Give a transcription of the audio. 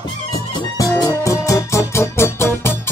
(no speech)